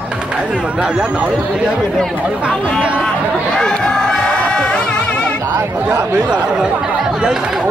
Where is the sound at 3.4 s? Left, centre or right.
Centre.